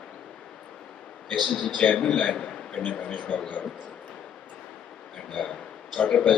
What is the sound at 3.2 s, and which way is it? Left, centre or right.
Speech, left.